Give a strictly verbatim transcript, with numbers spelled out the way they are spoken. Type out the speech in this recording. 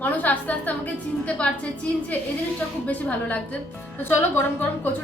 মানুষ আস্তে আস্তে আমাকে চিনতে পারছে, চিনছে, এই জিনিসটা খুব বেশি ভালো লাগছে। তো চলো গরম গরম কচুরি।